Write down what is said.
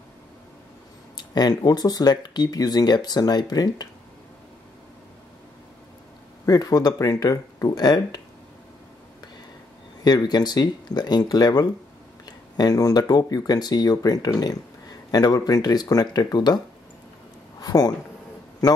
And also select keep using Epson iPrint. Wait for the printer to add. Here we can see the ink level, and on the top you can see your printer name, and our printer is connected to the phone. Now